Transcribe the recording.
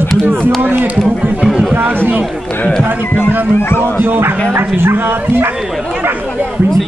Disposizione, comunque in tutti i casi i cani che andranno in podio verranno misurati, quindi.